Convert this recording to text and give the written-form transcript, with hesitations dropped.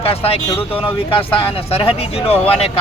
વિકાસ થાય, ખેડૂતોનો વિકાસ થાય અને સરહદી જિલ્લો હોવાને.